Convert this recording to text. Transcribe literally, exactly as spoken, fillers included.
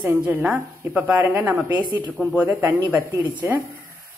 செஞ்சிடலாம். இப்போ பாருங்கள், நம்ம பேசிகிட்டு இருக்கும் போதே தண்ணி வத்திடுச்சு.